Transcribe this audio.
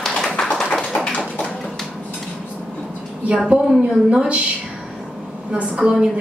Я помню ночь на склоне.